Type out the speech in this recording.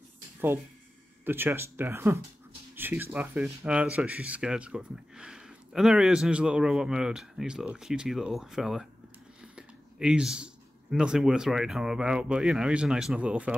Fold the chest down. She's laughing. Sorry, she's scared to go for me. And there he is in his little robot mode. He's a little cutie little fella. He's nothing worth writing home about, but you know, he's a nice enough little fella.